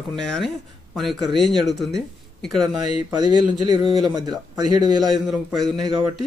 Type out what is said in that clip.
ఉన్నాయని మన యొక్క రేంజ్ అడుగుతుంది. ఇక్కడ నా ఈ 10,000 నుంచి 20,000 మధ్యలో 17,535 ఉన్నాయి కాబట్టి.